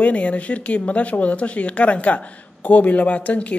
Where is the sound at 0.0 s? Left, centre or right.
Left.